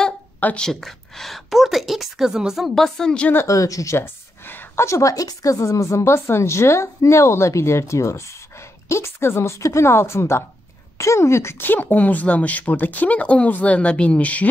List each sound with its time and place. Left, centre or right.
0.6 s a woman's voice: centre
3.4 s speech: left
3.9 s speech: left
4.8 s speech: left